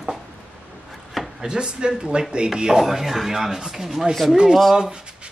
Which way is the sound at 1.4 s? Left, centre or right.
Right.